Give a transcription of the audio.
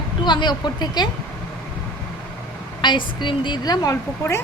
একটু আমি ওপর থেকে আইসক্রিম দিয়ে দিলাম অল্প করে।